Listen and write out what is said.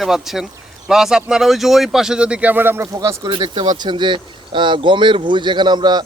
পাচ্ছেন। প্লাস আপনারা ওই যে ওই পাশে যদি ক্যামেরা আমরা ফোকাস করে দেখতে পাচ্ছেন যে গমের ভুঁই, যেখানে আমরা